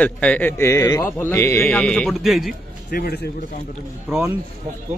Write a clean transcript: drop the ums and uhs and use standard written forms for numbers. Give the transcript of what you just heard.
ଭଲ ଲାଗୁଛି। ଆମେ ସେପଟେ ହେଇଛି। ସେଇପଟେ କାଉଣ୍ଟର। ପ୍ରନ୍।